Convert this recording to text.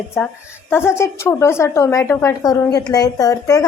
तसंच एक छोटंसं टोमॅटो कट करून घेतलं आहे, तर ते.